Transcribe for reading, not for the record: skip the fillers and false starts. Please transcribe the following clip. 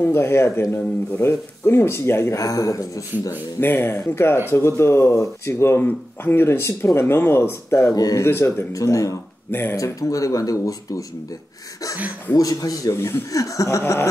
통과해야 되는 거를 끊임없이 이야기를 할 거거든요. 좋습니다. 예. 네. 그러니까 적어도 지금 확률은 10%가 넘었다고 믿으셔도 됩니다. 좋네요. 네. 어차피 통과되고 안 되고 50대 50인데. 50 하시죠, 그냥.